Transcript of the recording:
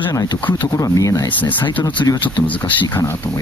じゃないと食うところは見えないですね。サイトの釣りはちょっと難しいかなと思い。